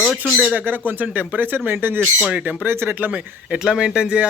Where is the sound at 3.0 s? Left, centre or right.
Right.